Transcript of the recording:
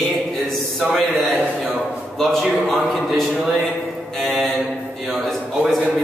Is somebody that loves you unconditionally and is always going to be.